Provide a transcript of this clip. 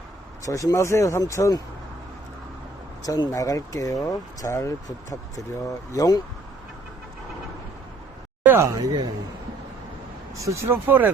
조심하세요, 삼촌. 전 나갈게요. 잘 부탁드려요. 뭐야, 이게. 스티로폴에.